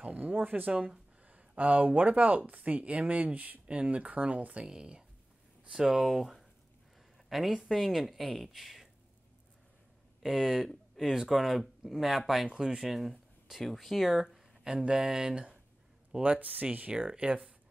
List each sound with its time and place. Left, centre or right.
0.0 s speech: right
4.6 s speech: centre
10.2 s speech: centre
12.4 s speech: centre
14.2 s a sound: centre
15.0 s speech: centre
16.2 s speech: right
16.9 s speech: centre